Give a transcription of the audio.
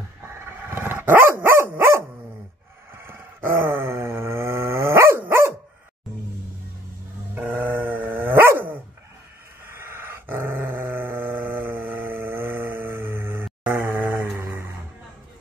(no speech)